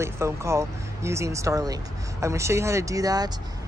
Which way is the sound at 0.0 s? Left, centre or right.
Centre.